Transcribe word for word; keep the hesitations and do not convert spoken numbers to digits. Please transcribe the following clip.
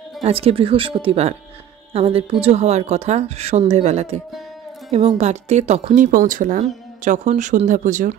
আজকে বৃহস্পতিবার, আমাদের পুজো হওয়ার কথা সন্ধেবেলাতে, এবং বাড়িতে তখনই পৌঁছলাম যখন সন্ধ্যা পুজোর।